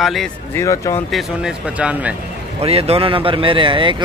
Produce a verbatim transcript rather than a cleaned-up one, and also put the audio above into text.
चालीस जीरो चौंतीस उन्नीस पचानवे और ये दोनों नंबर मेरे हैं। एक।